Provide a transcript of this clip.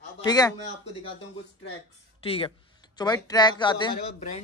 ठीक है, मैं आपको दिखाता हूँ कुछ ट्रैक्स। ठीक है, तो भाई ट्रैक आते हैं। ब्रांड।